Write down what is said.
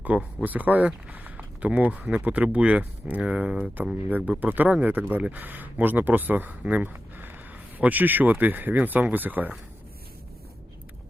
Висихає, тому не потребує там, якби, протирання і так далі. Можна просто ним очищувати, він сам висихає.